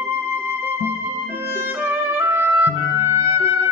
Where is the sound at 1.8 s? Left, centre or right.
Right.